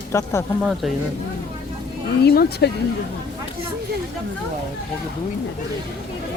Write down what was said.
작다, 3만원짜리는. 2만짜리인데. 신생품을 좋아해. 거기 노인네들은.